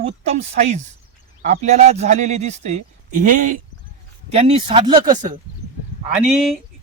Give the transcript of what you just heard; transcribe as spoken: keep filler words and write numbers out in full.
उत्तम साईज आपल्याला झालेली दिसते. हे त्यांनी साधलं कसं आणि?